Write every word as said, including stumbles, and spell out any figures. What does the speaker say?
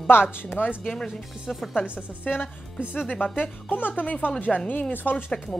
Debate. Nós gamers, a gente precisa fortalecer essa cena, precisa debater. Como eu também falo de animes, falo de tecnologia,